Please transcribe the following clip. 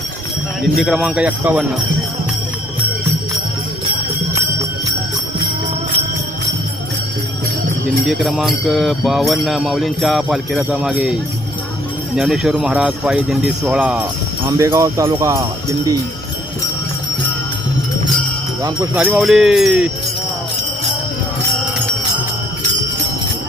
दिंडी क्रमांक 51. दिंडी क्रमांक 52 माऊलींच्या पालखी रथामागे ज्ञानेश्वर महाराज पायी दिंडी सोहळा, आंबेगाव तालुका दिंडी. रामकृष्ण हरी माऊली.